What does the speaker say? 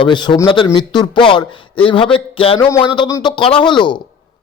তবে সোমনাথের মৃত্যুর পর এইভাবে কেন ময়নাতদন্ত করা হলো?